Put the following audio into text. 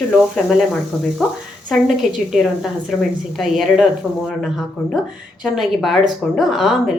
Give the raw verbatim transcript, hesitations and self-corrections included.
Low ಫ್ಲೇಮಲ್ಲೇ ಮಾಡ್ಕೋಬೇಕು. ಸಣ್ಣಕ್ಕೆ ಹೆಚ್ಚಿಟ್ಟಿರುವಂಥ ಹಸಿರು ಮೆಣಸಿನ್ಕಾಯಿ ಎರಡು ಅಥವಾ ಮೂರನ್ನು ಹಾಕ್ಕೊಂಡು ಚೆನ್ನಾಗಿ ಬಾಡಿಸ್ಕೊಂಡು ಆಮೇಲೆ.